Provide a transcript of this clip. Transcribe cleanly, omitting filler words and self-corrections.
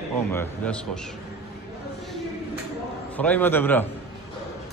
ئۆمە دەست خۆش. فڕای مەدە برا.